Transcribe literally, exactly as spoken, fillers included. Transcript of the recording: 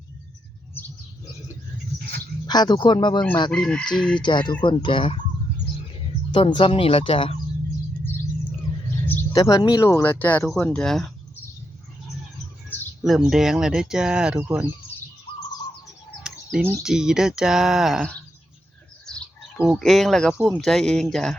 พาทุกคนมาเบิ่งหมากลิ้นจี่จ้ะทุกคนจ้ะ ต้นส่ำนี้ละจ้ะ แต่เพิ่นมีลูกแล้วจ้ะทุกคนจ้ะ เริ่มแดงแล้วเด้อจ้าทุกคน ลิ้นจี่เด้อจ้า ปลูกเองแล้วก็ภูมิใจเองจ้ะ